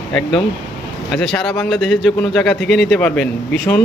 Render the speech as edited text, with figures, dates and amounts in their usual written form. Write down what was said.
একদম। আচ্ছা, সারা বাংলাদেশের যে কোনো জায়গা থেকে নিতে পারবেন। ভীষণ।